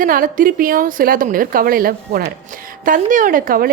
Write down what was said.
இதனால திருப்பியும் சிலாத முனிவர் கவலையில் போனார். தந்தையோட கவலை.